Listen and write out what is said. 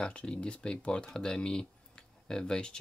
czyli DisplayPort, HDMI, wejście.